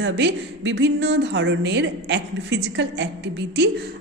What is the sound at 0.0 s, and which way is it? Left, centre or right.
A woman's voice, right.